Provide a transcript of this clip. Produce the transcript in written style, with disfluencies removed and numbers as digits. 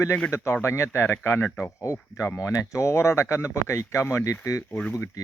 കിട്ടും തുടങ്ങിയ തിരക്കാൻ കേട്ടോ. ഓ മോനെ, ചോറടക്കം ഇപ്പോൾ കഴിക്കാൻ വേണ്ടിയിട്ട് ഒഴിവ് കിട്ടി.